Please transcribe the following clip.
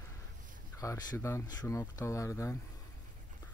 Karşıdan şu noktalardan.